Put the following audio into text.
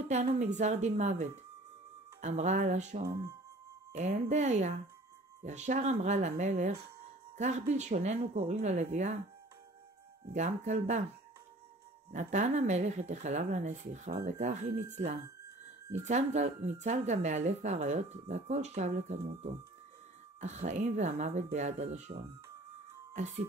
אותנו מגזר דין מוות. אמרה הלשון, אין בעיה. ישר אמרה למלך, כך בלשוננו קוראים ללוויה, גם כלבה. נתן המלך את החלב לנסיכה, וכך היא ניצלה. ניצל גם מאלף האריות, והכל שב לקדמותו. החיים והמוות ביד הלשון.